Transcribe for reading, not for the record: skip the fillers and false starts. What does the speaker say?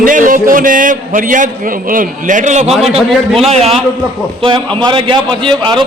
લોકોને ફરિયાદ લેટર લખવા માટે બોલાયા તો એમ અમારે ગયા પછી આરોપ.